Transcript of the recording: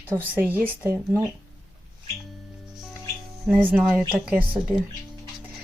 То все їсти. Ну, не знаю, таке собі.